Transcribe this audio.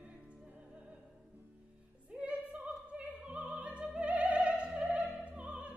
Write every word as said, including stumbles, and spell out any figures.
Sie zog die Hand bestimmt.